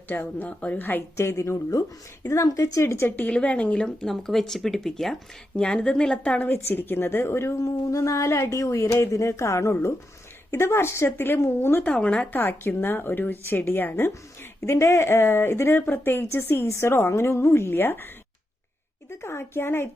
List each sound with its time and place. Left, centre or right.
0.1 s a woman's voice: left
1.1 s a woman's voice: left
2.8 s speech: left
3.2 s a woman's voice: left; by 5.1 s centre
5.5 s speech: centre
6.5 s a woman's voice: left
11.8 s a woman's voice: left
12.3 s a woman's voice: left
14.6 s speech: left
19.2 s speech: left